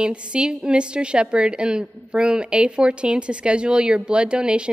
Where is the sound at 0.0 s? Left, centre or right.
Right.